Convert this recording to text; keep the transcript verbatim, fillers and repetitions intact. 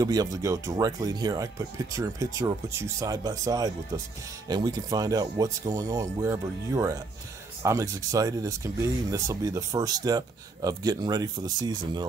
You'll be able to go directly in here. I can put picture in picture or put you side by side with us, and we can find out what's going on wherever you're at. I'm as excited as can be, and this will be the first step of getting ready for the season.